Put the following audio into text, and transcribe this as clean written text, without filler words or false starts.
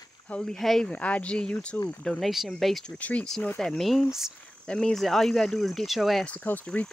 Holy Haven, IG, YouTube, donation-based retreats. You know what that means? That means that all you gotta do is get your ass to Costa Rica.